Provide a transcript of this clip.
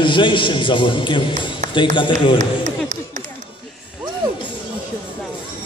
Lżejszym zawodnikiem w tej kategorii.